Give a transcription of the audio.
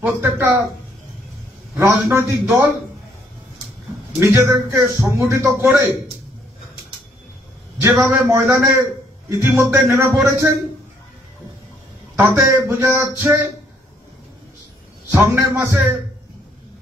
প্রত্যেকটা রাজনৈতিক দল নিজেদেরকে সংগঠিত করে যেভাবে ময়দানে ইতিমধ্যে নেমে পড়েছেন, তাতে বোঝা যাচ্ছে সামনের মাসে।